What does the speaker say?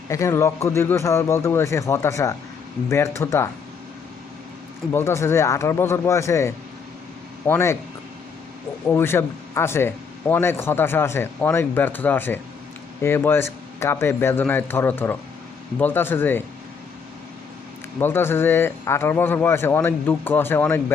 এখানে লক্ষ্য দীর্ঘশ্বাস বলতে বোঝাচ্ছে হতাশা, ব্যর্থতা। বলতেছে যে 18 বছর বয়সে অনেক অভিশাপ আসে, অনেক হতাশা আসে, অনেক ব্যর্থতা আসে। এ বয়স কাঁপে বেদনায় থর থর। বলতেছে যে 18 বছর বয়সে অনেক দুঃখ আসে, অনেক।